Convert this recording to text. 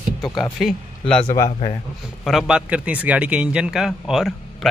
तो काफ़ी लाजवाब है। और अब बात करते हैं इस गाड़ी के इंजन का और।